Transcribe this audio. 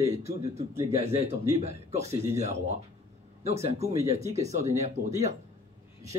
De toutes les gazettes ont dit, ben, Corse est un roi. Donc c'est un coup médiatique extraordinaire pour dire, j'ai